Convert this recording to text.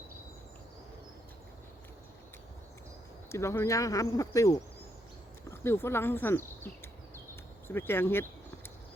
กินเราย่างหาผักติ้ว ผักติ้วฝรั่งสั่น สิไปแกงเห็ด